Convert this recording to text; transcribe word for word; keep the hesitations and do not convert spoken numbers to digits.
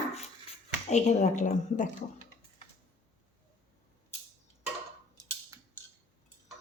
এইখানে রাখলাম, দেখো।